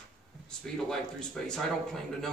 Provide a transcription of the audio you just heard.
Speed of light through space. I don't claim to know.